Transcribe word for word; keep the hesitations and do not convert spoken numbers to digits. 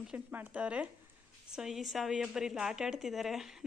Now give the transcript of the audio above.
Complete ಮಾಡ್ತಾವ್ರೆ. So ಈ ಸಾವಿ ಒಬ್ಬರು ಇಲ್ಲಿ ಆಟ ಆಡ್ತಿದ್ದಾರೆ.